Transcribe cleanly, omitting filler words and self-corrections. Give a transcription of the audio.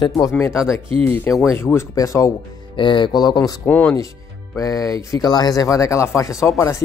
Movimentado aqui, tem algumas ruas que o pessoal coloca uns cones, e fica lá reservada aquela faixa só para